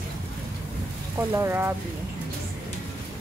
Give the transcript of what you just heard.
Kohlrabi.